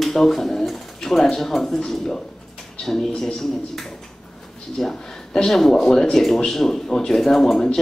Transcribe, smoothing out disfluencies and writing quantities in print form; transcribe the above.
都可能出来之后自己有成立一些新的机构，是这样。但是我的解读是，我觉得我们这。